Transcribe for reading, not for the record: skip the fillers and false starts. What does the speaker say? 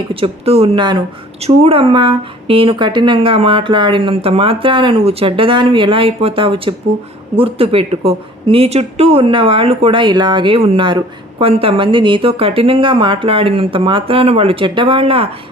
నీకు చెప్తూ ఉన్నాను. చూడమ్మా, నేను కఠినంగా మాట్లాడినంత మాత్రాన నువ్వు చెడ్డదానివి ఎలా అయిపోతావు చెప్పు. గుర్తుపెట్టుకో, నీ చుట్టూ ఉన్న వాళ్ళు కూడా ఇలాగే ఉన్నారు. కొంతమంది నీతో కఠినంగా మాట్లాడినంత మాత్రాన వాళ్ళు చెడ్డవాళ్ళ?